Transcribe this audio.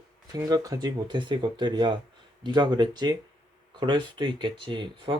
생각하지 못했을 것들이야. 네가 그랬지? 그럴 수도 있겠지. 수학.